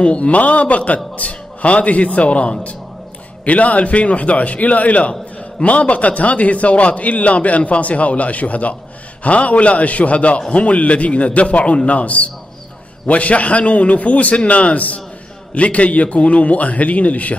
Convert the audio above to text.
ما بقت هذه الثورات إلى 2011، إلى ما بقت هذه الثورات إلا بأنفاس هؤلاء الشهداء. هؤلاء الشهداء هم الذين دفعوا الناس وشحنوا نفوس الناس لكي يكونوا مؤهلين للشهادة.